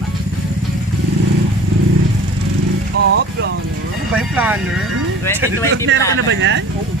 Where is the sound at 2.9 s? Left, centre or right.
Right.